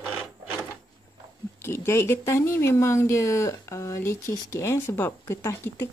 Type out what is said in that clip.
Okey, jahit getah ni memang dia leceh sikit sebab getah kita.